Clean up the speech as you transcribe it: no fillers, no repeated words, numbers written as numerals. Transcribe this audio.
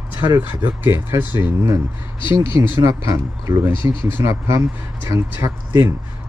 차를 가볍게 탈 수 있는 sinking 수납함, 글로밴 sinking 수납함 장착된.